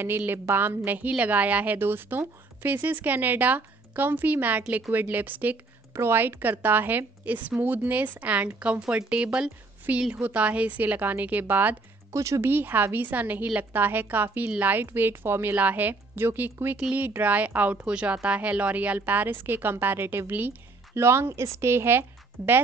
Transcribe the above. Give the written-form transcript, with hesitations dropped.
मैंने lip balm नहीं लगाया है दोस्तों। Faces Canada comfy matte liquid lipstick provide करता है, smoothness and comfortable feel होता है इसे लगाने के बाद। कुछ भी हैवी सा नहीं लगता है, काफ़ी light weight formula है जो कि quickly dry out हो जाता है। लॉरियल पेरिस के comparatively long stay है।